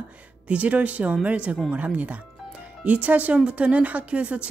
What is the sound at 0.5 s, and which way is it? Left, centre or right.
Speech, right.